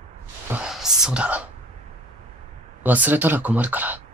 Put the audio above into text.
そうだ。忘れたら困るから。